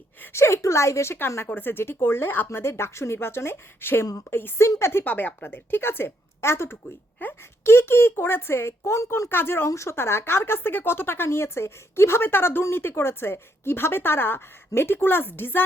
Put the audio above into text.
সে একটু লাইভ এসে কান্না করেছে, যেটি করলে আপনাদের ডাকসু নির্বাচনে সে এই সিম্প্যাথি পাবে আপনাদের, ঠিক আছে? এতটুকুই। হ্যাঁ, কি কি করেছে, কোন কোন কাজের অংশ তারা কার কাছ থেকে কত টাকা নিয়েছে, কিভাবে তারা দুর্নীতি করেছে, কিভাবে তারা মেটিকুলাস ডিজাইন।